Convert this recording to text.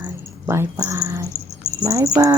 Bye bye. Bye bye.